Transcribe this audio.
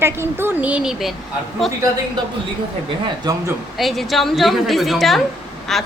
এটা কিন্তু নিয়ে নিবেন। আর প্রতিটাতে কিন্তু আপু লেখা থাকবে, হ্যাঁ, জমজম। এই যে জমজম ডিজিটাল।